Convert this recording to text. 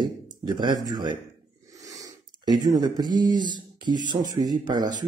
De brève durée et d'une reprise qui sont suivies par la suite.